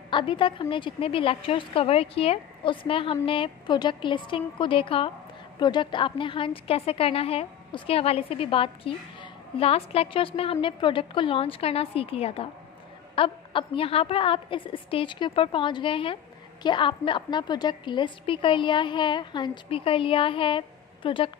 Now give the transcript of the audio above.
अभी तक हमने जितने भी लेक्चर्स कवर किए, उसमें हमने प्रोडक्ट लिस्टिंग को देखा, प्रोडक्ट आपने हंट कैसे करना है उसके हवाले से भी बात की। लास्ट लेक्चर्स में हमने प्रोडक्ट को लॉन्च करना सीख लिया था। अब यहाँ पर आप इस स्टेज के ऊपर पहुँच गए हैं कि आपने अपना प्रोडक्ट लिस्ट भी कर लिया है, हंट भी कर लिया है, प्रोडक्ट।